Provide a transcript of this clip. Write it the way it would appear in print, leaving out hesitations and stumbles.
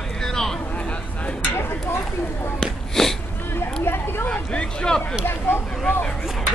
And on. Big shuffle.